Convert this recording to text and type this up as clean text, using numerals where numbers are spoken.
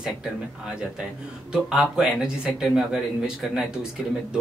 Sector में आ जाता है। तो आपको एनर्जी सेक्टर में अगर इन्वेस्ट करना है तो इसके लिए मैं दो